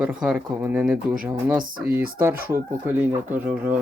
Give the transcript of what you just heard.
Харков вони не дуже. У нас і старшого покоління теж вже.